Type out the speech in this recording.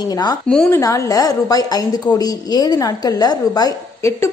3 நாள்ல ரூபாய் 5 கோடி, 7 நாட்கள்ல ரூபாய் 8.